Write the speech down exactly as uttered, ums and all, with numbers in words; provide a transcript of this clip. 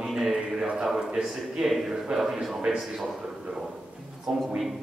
In realtà poi P S T N, per cui alla fine sono pezzi di software pure loro, con cui